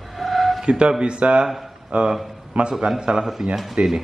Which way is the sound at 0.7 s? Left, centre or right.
Right.